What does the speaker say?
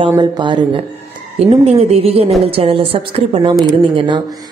பாருங்க. இன்னும் நீங்கள் தெய்வீக எண்ணங்கள் சேனலை சப்ஸ்கிரைப் பண்ணாமல் இருந்தீங்கன்னா